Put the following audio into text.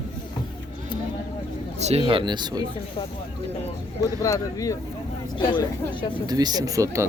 Ці гарні сьогодні. Буде брати дві. 2700, та.